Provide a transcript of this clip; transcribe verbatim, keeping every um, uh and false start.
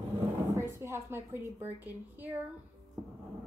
First, we have my pretty Birkin here.